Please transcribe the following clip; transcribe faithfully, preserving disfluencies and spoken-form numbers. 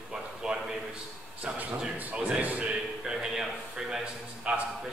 like provided me with something to do. I was Yes. able to go hang out with Freemasons, ask them questions.